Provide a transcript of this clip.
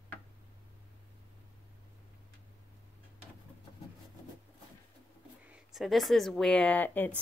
So this is where it's